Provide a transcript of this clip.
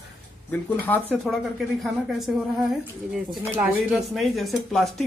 बिल्कुल हाथ से थोड़ा करके दिखाना कैसे हो रहा है, उसमें कोई रस नहीं, जैसे प्लास्टिक।